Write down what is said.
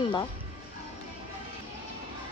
لا.